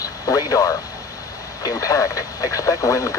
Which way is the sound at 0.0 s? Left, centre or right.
Left.